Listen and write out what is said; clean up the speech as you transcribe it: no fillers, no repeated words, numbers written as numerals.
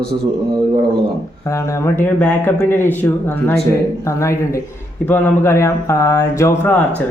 ഒരുപാടുള്ളതാണ്. അതാണ് നമ്മുടെ ടീമിൽ ബാക്കപ്പിന്റെ ഒരു ഇഷ്യൂ നന്നായിട്ടുണ്ട്. ഇപ്പോൾ നമുക്കറിയാം, ജോഫ്ര ആർച്ചർ.